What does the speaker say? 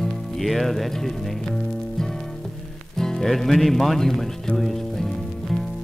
Yeah, that's his name. There's many monuments to his fame.